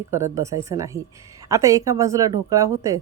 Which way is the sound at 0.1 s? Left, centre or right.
Centre.